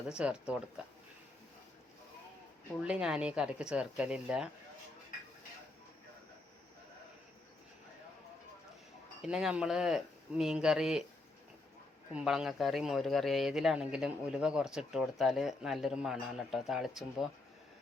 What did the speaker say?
അത് ചേർത്ത് കൊടുക്കുക. ഉള്ളി ഞാൻ ഈ കറിക്ക് ചേർക്കലില്ല. പിന്നെ നമ്മൾ മീൻകറി, കുമ്പളങ്ങക്കറി, മോര് കറി ഏതിലാണെങ്കിലും ഉലുവ കുറച്ചിട്ട് കൊടുത്താൽ നല്ലൊരു മണമാണ് കേട്ടോ താളിച്ചുമ്പോൾ.